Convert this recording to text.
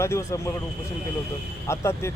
दिवस संभरपेठ उपोषण केलं होतं. आता ते.